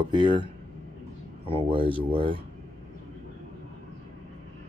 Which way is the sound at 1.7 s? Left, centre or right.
Centre.